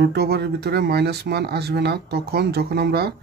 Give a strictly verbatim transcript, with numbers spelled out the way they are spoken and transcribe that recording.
Root ওভারের ভিতরে minus মান আসবে না তখন, যখন আমরা।